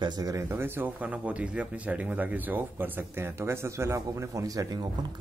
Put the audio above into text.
कैसे करें। तो इसे ऑफ करना बहुत ईजिली, अपनी सेटिंग में जाके इसे ऑफ कर सकते हैं। तो गाइस सबसे पहले आपको अपने फोन की सेटिंग ओपन।